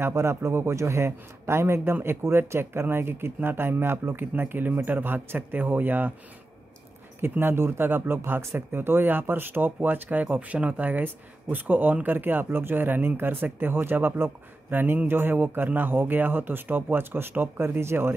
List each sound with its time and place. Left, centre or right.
0.1 s a man's voice: right
7.2 s speech: right